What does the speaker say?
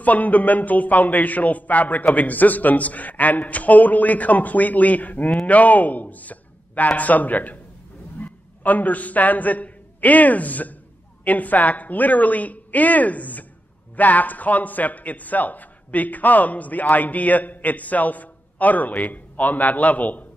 Fundamental foundational fabric of existence and totally, completely knows that subject, understands it, is, in fact, literally is that concept itself, becomes the idea itself utterly on that level.